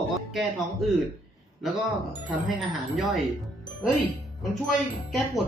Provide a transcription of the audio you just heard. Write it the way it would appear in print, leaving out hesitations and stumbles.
อกว่าแก้ท้องอืด แล้วก็ทำให้อาหารย่อย เฮ้ย มันช่วยแก้ปวด